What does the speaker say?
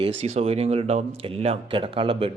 AC സൗകര്യങ്ങളുണ്ടാവും, എല്ലാം കിടക്കാനുള്ള bed.